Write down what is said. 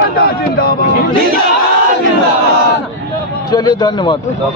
चलिए धन्यवाद।